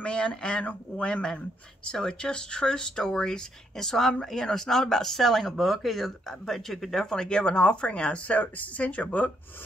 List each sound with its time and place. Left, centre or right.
0.0 s speech: left